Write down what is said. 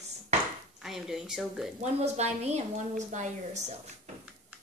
I am doing so good. One was by me and one was by yourself.